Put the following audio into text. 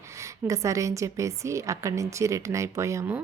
ఇంకా సరే అని చెప్పేసి అక్కడి నుంచి రిటర్న్ అయిపోయాము.